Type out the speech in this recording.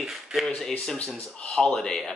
There is a Simpsons holiday.